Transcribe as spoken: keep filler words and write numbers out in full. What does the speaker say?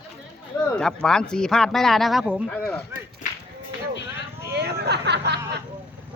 จับหวานสี่พลาดไม่ได้นะครับผม